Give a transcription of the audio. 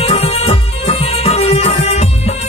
(no speech)